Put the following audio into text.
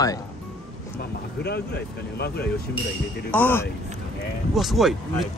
はい。まあ、マグラぐらいですかね。マグラ吉村入れてるぐらいですかね。うわ、すごい。はい。